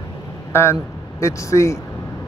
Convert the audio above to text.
And it's the